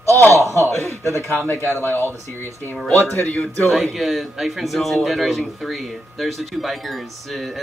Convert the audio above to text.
Oh, they're the comic out of like all the serious game or whatever. What are you doing? Like for instance, in Dead Rising 3, there's the two bikers.